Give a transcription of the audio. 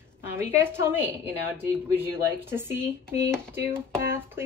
But you guys tell me, you know, would you like to see me do math, please?